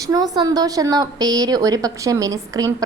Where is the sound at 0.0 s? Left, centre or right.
Centre.